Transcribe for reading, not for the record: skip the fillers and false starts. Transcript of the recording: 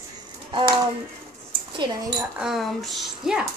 Kidding. Yeah.